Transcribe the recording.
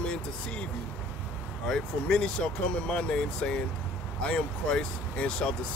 And deceive you. All right, for many shall come in my name, saying, I am Christ, and shall deceive.